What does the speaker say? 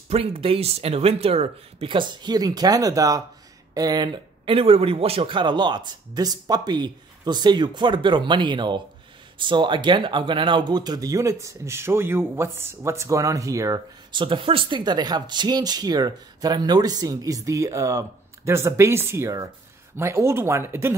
Spring days and winter, because here in Canada and anywhere where you wash your car a lot, this puppy will save you quite a bit of money, you know. So again, I'm gonna now go through the unit and show you what's going on here. So the first thing that I have changed here that I'm noticing is the there's a base here. My old one, it didn't